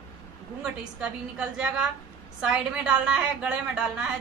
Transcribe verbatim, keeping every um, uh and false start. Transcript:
घूंघट इसका भी निकल जाएगा। साइड में डालना है, गले में डालना है।